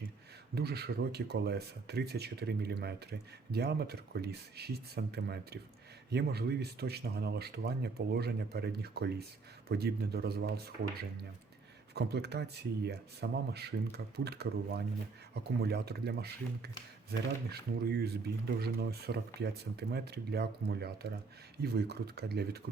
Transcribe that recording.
Дуже широкі колеса 34 мм, діаметр коліс 6 см. Є можливість точного налаштування положення передніх коліс, подібне до розвал сходження. В комплектації є сама машинка, пульт керування, акумулятор для машинки, зарядний шнур USB довжиною 45 см для акумулятора і викрутка для відкручування.